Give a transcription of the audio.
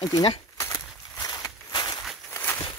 Anh chị nhé.